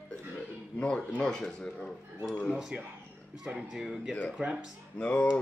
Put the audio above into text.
No, nauseous. What Nausea. You're starting to get the cramps. No.